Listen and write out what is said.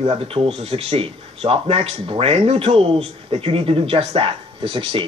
You have the tools to succeed. So up next, brand new tools that you need to do just that to succeed.